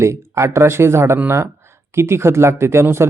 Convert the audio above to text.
1800 झाडांना किती खत लागते त्यानुसार.